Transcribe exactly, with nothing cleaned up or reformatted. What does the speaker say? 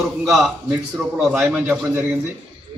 పూర్వకంగా మినిట్స్ రూపంలో రాయమని చెప్పడం జరిగింది.